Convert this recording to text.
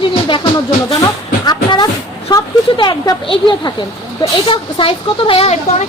জিনিস দেখানোর জন্য, যেন আপনারা সব কিছুতে এক ধাপ এগিয়ে থাকেন। তো এটা সাইজ কত ভাইয়া? এটা অনেক।